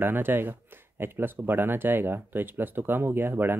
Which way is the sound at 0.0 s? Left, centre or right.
Right.